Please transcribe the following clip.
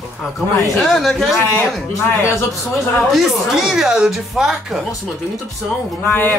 Ah, calma aí, gente. É, né, que é iPhone. A gente tem que ver as opções, olha. Skin, viado, de faca. Nossa, mano, tem muita opção. Vamos ver.